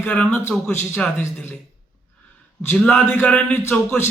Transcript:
अधिकाऱ्यांना चौकशीचे आदेश दिले. जिल्हाधिकाऱ्यांनी चौकशी.